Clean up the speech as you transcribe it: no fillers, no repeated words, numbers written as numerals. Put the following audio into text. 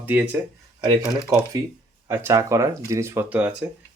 দিয়েছে, আর এখানে কফি আর চা করার জিনিসপত্র আছে।